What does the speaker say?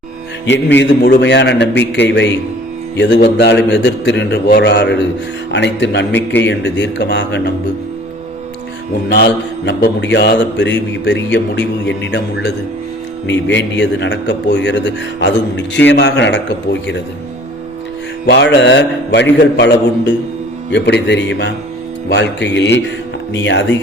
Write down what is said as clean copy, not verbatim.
என் மீது முழுமையான நம்பிக்கை வை. எது வந்தாலும் எதிர்த்து நின்று போராடு. அனைத்து நன்மைக்கே என்று தீர்க்கமாக நம்பு. உன்னால் நம்ப முடியாத பெரிய பெரிய முடிவு என்னிடம் உள்ளது. நீ வேண்டியது நடக்கப் போகிறது. அதுவும் நிச்சயமாக நடக்கப் போகிறது. வாழ வழிகள் பல உண்டு. எப்படி தெரியுமா? வாழ்க்கையில் நீ அதிக